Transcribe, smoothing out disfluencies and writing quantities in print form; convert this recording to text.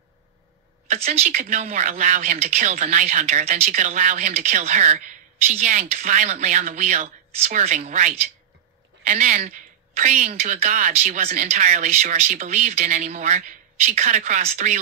But since she could no more allow him to kill the Night Hunter than she could allow him to kill her, she yanked violently on the wheel, swerving right. And then, praying to a god she wasn't entirely sure she believed in anymore, she cut across three